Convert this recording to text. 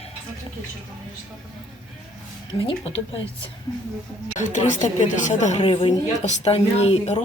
Мені подобається. 350 гривень. Останній.